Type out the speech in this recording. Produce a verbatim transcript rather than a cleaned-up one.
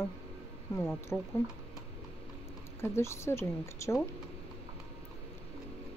Nuotraukų, kad išsirinkčiau.